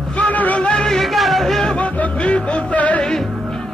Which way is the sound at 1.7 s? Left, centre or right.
Left.